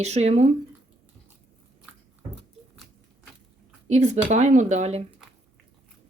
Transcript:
Мішуємо і взбиваємо далі.